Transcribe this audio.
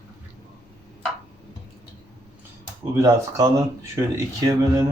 Bu biraz kalın. Şöyle ikiye bölelim.